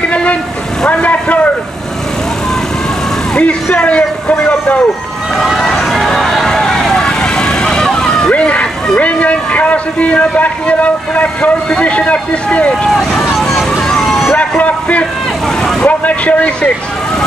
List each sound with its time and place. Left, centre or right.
0.0 s vehicle: left
3.3 s speech: left
5.4 s vehicle: centre
8.8 s a man's voice: centre
13.4 s vehicle: centre
14.6 s a sound: left
15.8 s speech: left